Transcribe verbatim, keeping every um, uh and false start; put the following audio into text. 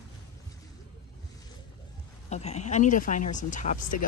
Okay, I need to find her some tops to go.